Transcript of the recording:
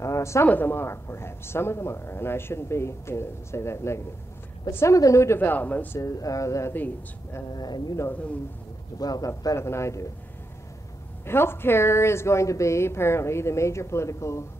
Some of them are, perhaps. Some of them are, and I shouldn't be say that negative. But some of the new developments are these, and you know them well, not better than I do. Health care is going to be, apparently, the major political